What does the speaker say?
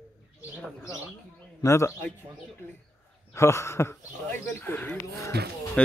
Nada. Ay, chipotle. Ahí va el corrido.